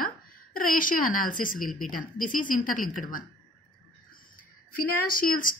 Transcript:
Ratio analysis will be done. This is interlinked one. Financial.